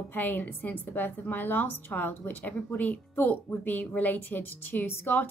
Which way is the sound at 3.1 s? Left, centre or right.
Left.